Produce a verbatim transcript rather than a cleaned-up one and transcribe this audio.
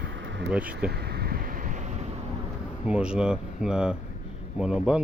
Бачите, можна на монобанк.